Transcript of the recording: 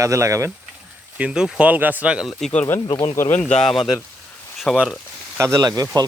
কাজে লাগাবেন, কিন্তু ফল গাছ করবেন, রোপণ করবেন, যা আমাদের সবার কাজে লাগবে। ফল।